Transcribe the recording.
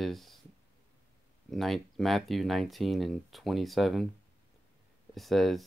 Is Matthew 19 and 27. It says,